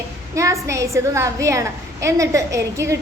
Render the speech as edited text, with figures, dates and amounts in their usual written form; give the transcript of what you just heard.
ഞാൻ സ്നേഹിച്ചത് നവ്യയാണ്. എന്നിട്ട് എനിക്ക്.